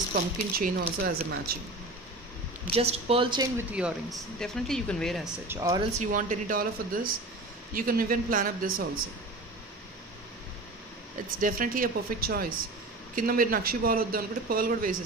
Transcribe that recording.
Pumpkin chain also as a matching. Just pearl chain with earrings. Definitely you can wear as such. Or else you want any dollar for this, you can even plan up this also. It's definitely a perfect choice. కింద మీరు నక్షి ball వద్దు అనుకుంటే pearl కూడా వేసేసుకోవచ్చు.